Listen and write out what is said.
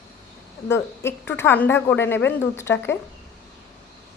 তো একটু ঠান্ডা করে নেবেন দুধটাকে।